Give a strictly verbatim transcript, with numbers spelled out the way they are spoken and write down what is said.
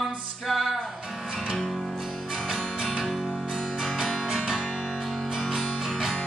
Sky.